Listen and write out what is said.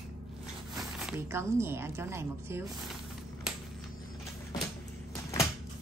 Bị cấn nhẹ ở chỗ này một xíu.